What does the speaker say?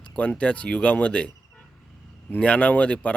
कोणत्याच युगामध्ये ज्ञानामध्ये.